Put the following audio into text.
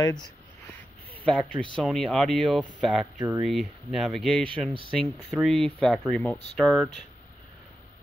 Factory Sony audio, factory navigation, Sync 3, factory remote start.